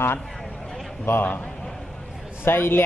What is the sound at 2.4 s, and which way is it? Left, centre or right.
Speech, left.